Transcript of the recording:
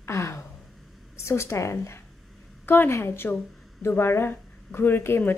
आओ सोचता है अल्लाह, कौन है जो दोबारा घूर के।